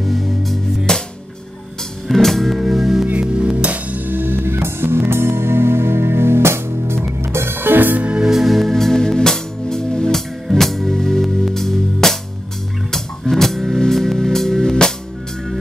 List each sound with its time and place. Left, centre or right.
0.0 s music: centre
0.9 s music: centre
2.0 s music: centre
2.7 s music: centre
3.5 s music: right
8.2 s music: centre
10.5 s music: centre
13.3 s music: centre